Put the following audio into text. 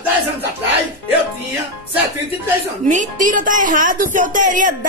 10 anos atrás, eu tinha 73 anos. Mentira, tá errado. O senhor teria